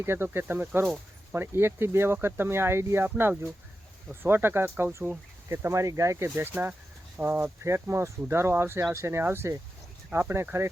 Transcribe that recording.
કહેતો કે તમે કરો, પણ 1થી 2 વખત તમે આ આઈડિયા અપનાવજો તો 100% કહું છું કે તમારી ગાય કે ભેંસના ફેટમાં સુધારો આવશે, આવશે ને આવશે. આપણે ખરેખર.